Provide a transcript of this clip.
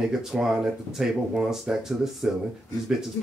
Nigga Twine at the table, one stack to the ceiling. These bitches.